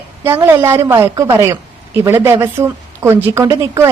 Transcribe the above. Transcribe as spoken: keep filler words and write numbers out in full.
ഞങ്ങൾ എല്ലാരും വഴക്കു പറയും. ഇവള് ദിവസവും കൊഞ്ചിക്കൊണ്ട് നിൽക്കുവ.